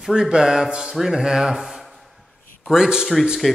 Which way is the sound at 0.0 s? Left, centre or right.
Centre.